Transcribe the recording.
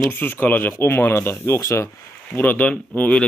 Nursuz kalacak o manada. Yoksa buradan öyle.